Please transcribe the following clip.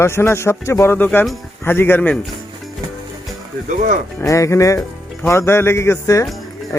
দর্শনার সবচেয়ে বড় দোকান হাজি গার্মেন্টস। হ্যাঁ, এখানে ফরদায় লেগে গেছে।